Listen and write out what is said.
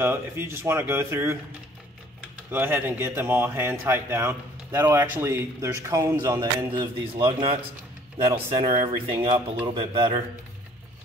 So if you just want to go through, go ahead and get them all hand tight down. That'll actually, there's cones on the end of these lug nuts. That'll center everything up a little bit better.